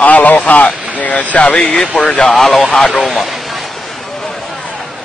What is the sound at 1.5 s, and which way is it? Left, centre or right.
Speech, left.